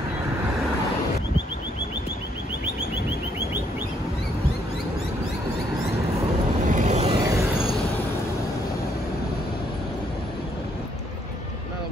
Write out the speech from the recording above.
Another.